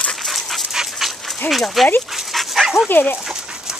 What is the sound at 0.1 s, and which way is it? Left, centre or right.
Dog, centre.